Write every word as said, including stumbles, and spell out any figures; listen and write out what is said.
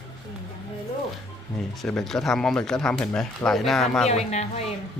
เก่งจังเลยลูก นี่เชอร์เบตก็ทำออมเล็ตก็ทำเห็นไหมหลายหน้ามากเลย เดียวเองนะพ่อเอ็ม